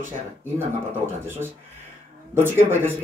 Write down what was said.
Ary inona no nampatahotra an'i Jesosy? Ndao tsika mba hiresaka.